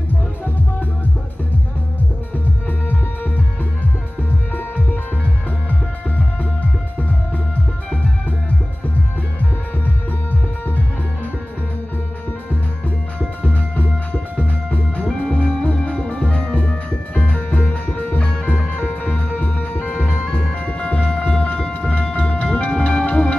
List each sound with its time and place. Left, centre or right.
2.9 s music: left
13.5 s music: left